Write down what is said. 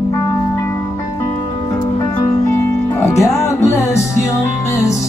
God bless your miss.